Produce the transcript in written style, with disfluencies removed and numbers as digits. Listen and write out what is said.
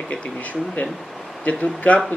থেকে তিনি শুনলেন যে দুর্গা।